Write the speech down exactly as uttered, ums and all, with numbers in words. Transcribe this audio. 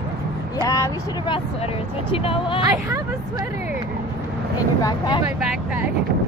Yeah, we should have brought sweaters, but you know what? I have a sweater! In your backpack? In my backpack.